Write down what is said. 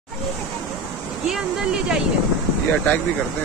ये अंदर ले जाइए। ये अटैक भी करते हैं।